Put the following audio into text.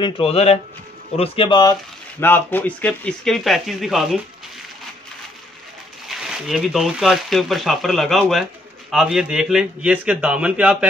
Trouser है। और उसके बाद मैं आपको इसके भी पैचेस दिखा दूं। ये भी दाऊद का इसके ऊपर शापर लगा हुआ है, आप ये देख लें। ये इसके दामन पे आप।